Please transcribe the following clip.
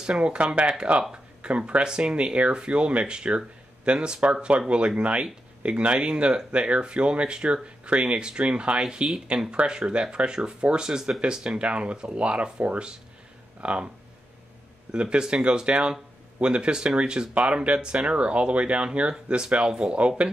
Piston will come back up, compressing the air-fuel mixture. Then the spark plug will ignite, igniting the air-fuel mixture, creating extreme high heat and pressure. That pressure forces the piston down with a lot of force. The piston goes down. When the piston reaches bottom dead center or all the way down here, this valve will open.